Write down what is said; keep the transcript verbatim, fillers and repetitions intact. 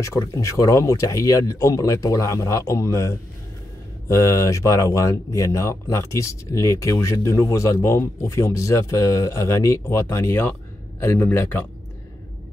نشكر نشكرهم، وتحية للأم الله يطولها عمرها، ام آه، جباروان ديالنا l'artiste اللي كيوجد de nouveaux albums وفيهم بزاف آه، أغاني وطنية المملكة.